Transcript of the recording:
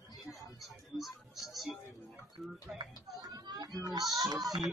In for the Teddies, Cecilia Walker, and for the Lakers, Sophie.